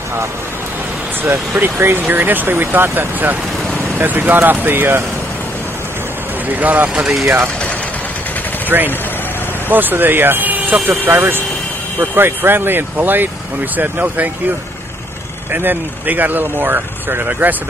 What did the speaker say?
It's pretty crazy here. Initially, we thought that as we got off of the train, most of the tuk-tuk drivers were quite friendly and polite when we said no thank you, and then they got a little more sort of aggressive.